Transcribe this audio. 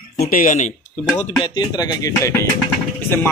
फूटेगा नहीं। तो बहुत बेहतरीन तरह का गेट लाइट है ये। इसे।